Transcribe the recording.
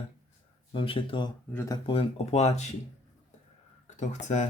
Wam się to, że tak powiem, opłaci. Kto chce.